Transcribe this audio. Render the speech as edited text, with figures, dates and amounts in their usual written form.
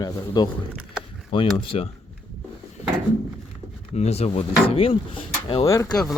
Дохлий. Поняв, все. Не заводиться він. ЛРК в